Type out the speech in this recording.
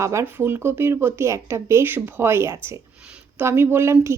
আবার ফুলকপির প্রতি একটা বেশ ভয় আছে। তো আমি বললাম ঠিক।